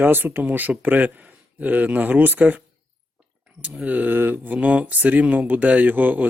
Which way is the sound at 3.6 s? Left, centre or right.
Right.